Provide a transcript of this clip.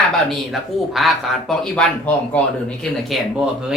บ่าวนี้ละผู้ผาขาดปองอีวันทองก็เดินในเข้มในแขนบ่เฮย